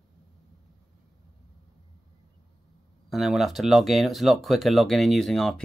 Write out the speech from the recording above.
And then we'll have to log in. It's a lot quicker logging in using our